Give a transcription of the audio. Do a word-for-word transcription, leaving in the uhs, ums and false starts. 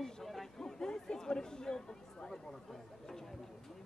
This is what a field looks like.